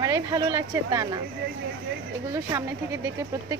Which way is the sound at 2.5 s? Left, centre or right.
Centre.